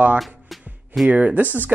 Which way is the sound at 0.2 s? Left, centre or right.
Centre.